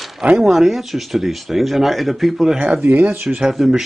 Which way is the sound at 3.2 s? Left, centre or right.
Centre.